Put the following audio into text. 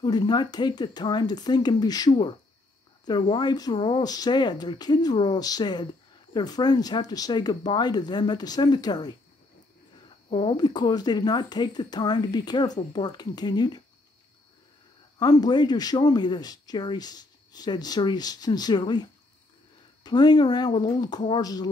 Who did not take the time to think and be sure. Their wives were all sad, their kids were all sad, their friends have to say goodbye to them at the cemetery. All because they did not take the time to be careful, Bart continued. I'm glad you're showing me this, Jerry said sincerely. Playing around with old cars is a